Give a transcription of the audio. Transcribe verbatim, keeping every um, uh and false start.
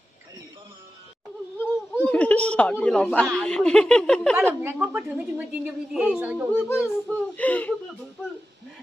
傻逼老板。把那我不疼就我点点脸上。